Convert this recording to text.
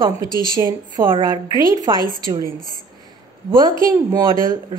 Competition for our grade 5 students. Working Model.